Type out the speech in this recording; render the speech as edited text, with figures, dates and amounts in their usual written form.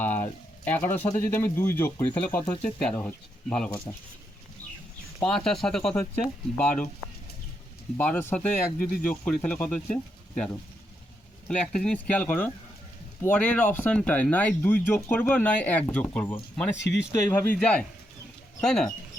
আর 11-র সাথে যদি আমি 2 যোগ করি তাহলে কত হচ্ছে? 13 হচ্ছে। ভালো কথা। 5 আর সাথে কত হচ্ছে? 12। 12-র সাথে 1 যদি যোগ করি তাহলে কত হচ্ছে? 13। তাহলে একটা জিনিস খেয়াল করো, পরের অপশানটায় নাই 2 যোগ করবো নাই 1 যোগ করবো, মানে সিরিজ তো এইভাবেই যায়, তাই না?